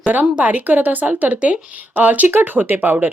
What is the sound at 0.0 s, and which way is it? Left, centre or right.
Speech, right.